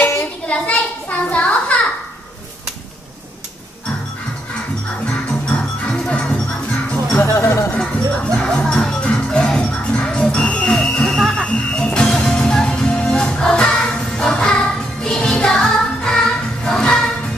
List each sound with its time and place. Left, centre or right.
0.0 s a sound: left
0.5 s children playing: left
5.0 s music: left
7.2 s music: left
7.9 s music: centre